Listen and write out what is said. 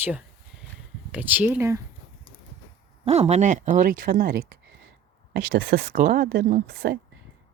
Що? Качеля. А, у мене горить фонарик. Бачите, все складено, все.